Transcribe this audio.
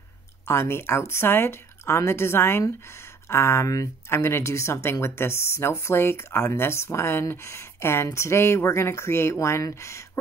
on the outside on the design. I'm going to do something with this snowflake on this one. And today we're going to create one.